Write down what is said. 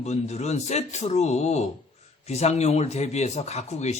분들은 세트로 비상용을 대비해서 갖고 계시.